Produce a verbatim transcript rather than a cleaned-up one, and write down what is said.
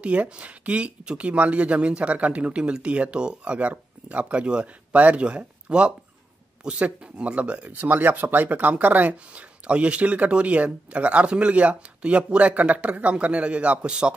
है कि चूंकि मान लीजिए ज़मीन से अगर कंटिन्यूटी मिलती है तो अगर आपका जो है पैर जो है वह उससे मतलब जैसे मान लीजिए आप सप्लाई पे काम कर रहे हैं और ये स्टील की कटोरी है, अगर अर्थ मिल गया तो यह पूरा एक कंडक्टर का काम करने लगेगा, आपको शॉक।